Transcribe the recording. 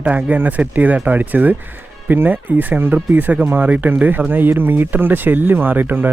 Tank തന്നെ set ചെയ്താട്ടോ അടിച്ചത്. പിന്നെ ഈ സെൻറ്റർ പീസൊക്കെ മാറിയിട്ടുണ്ട്. പറഞ്ഞാൽ ഈ ഒരു മീറ്ററിന്റെ ഷെല്ല് മാറിയിട്ടുണ്ട്.